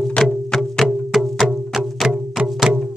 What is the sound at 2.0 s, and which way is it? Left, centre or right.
Music, centre.